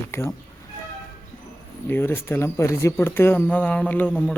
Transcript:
ഈ ഒരു സ്ഥലം പരിചയപ്പെടുത്തുക എന്നതാണല്ലോ നമ്മുടെ.